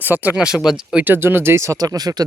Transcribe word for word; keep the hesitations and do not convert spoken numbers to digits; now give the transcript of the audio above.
ছত্রাকনাশক বা ওইটার জন্য যেই ছত্রাকনাশকটা।